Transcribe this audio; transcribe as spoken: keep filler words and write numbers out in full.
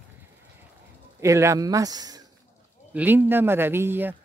En la más linda maravilla.